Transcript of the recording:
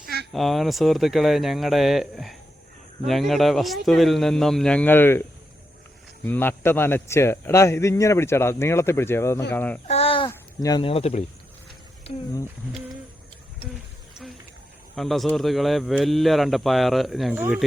അങ്ങനെ സുഹൃത്തുക്കളെ, ഞങ്ങളുടെ വസ്തുവിൽ നിന്നും ഞങ്ങൾ നട്ട് നനച്ച്, എടാ ഇതിങ്ങനെ പിടിച്ചടാ, നീളത്തിൽ പിടിച്ചേ, അതൊന്നും കാണാൻ. ഞാൻ നീളത്തിൽ പിടി. കണ്ട സുഹൃത്തുക്കളെ, വലിയ രണ്ട് പയറ് ഞങ്ങൾക്ക് കിട്ടി.